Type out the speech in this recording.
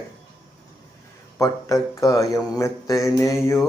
பட்ட காயம் எத்தனையோ.